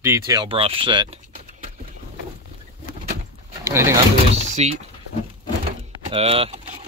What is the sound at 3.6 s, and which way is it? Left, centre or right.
Speech, centre.